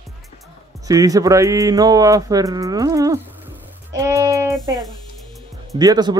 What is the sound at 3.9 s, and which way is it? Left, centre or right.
Child singing, centre.